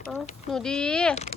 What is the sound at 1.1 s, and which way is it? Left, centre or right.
Speech, left.